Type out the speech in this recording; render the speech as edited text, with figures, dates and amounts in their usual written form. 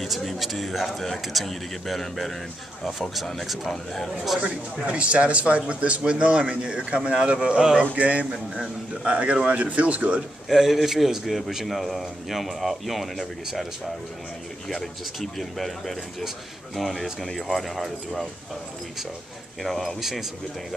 To be, we still have to continue to get better and better and focus on the next opponent ahead of us. Pretty satisfied with this win, though. I mean, you're coming out of a road game, and I got to imagine it feels good. Yeah, it feels good, but you don't want to never get satisfied with a win. You got to just keep getting better and better, and just knowing that it's going to get harder and harder throughout the week. So, we've seen some good things.